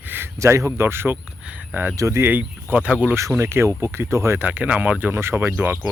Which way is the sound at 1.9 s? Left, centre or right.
Right.